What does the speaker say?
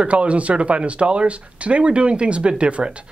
Callers and certified installers. Today we're doing things a bit different.